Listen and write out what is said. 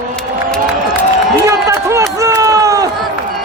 이겼다, 토마스!